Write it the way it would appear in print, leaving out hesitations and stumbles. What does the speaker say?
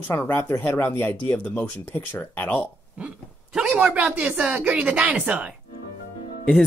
Trying to wrap their head around the idea of the motion picture at all. Tell me more about this Gertie the Dinosaur. In his